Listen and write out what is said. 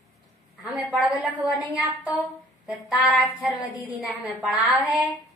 हमें पढ़वे लिखवे नहीं आतो, फिर ताराक्षर में दीदी ने हमें पढ़ाओ है।